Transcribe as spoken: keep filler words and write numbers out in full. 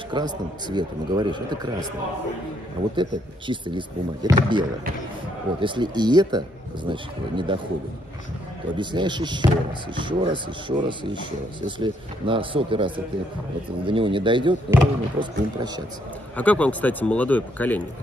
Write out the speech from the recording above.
Красным цветом и говоришь, это красное, а вот это чистый лист бумаги, это белое. Вот, если и это, значит, не доходит, то объясняешь еще раз, еще раз, еще раз и еще раз. Если на сотый раз это, это до него не дойдет, то мы просто будем прощаться. А как вам, кстати, молодое поколение?